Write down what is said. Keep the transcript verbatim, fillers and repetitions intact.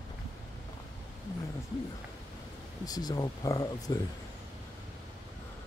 Yeah, I think this is all part of the.